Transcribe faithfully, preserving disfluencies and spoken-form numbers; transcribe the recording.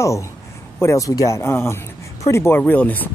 Oh, what else we got? Um, Pretty Boy Realness.